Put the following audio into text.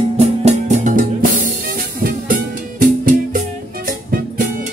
(no speech)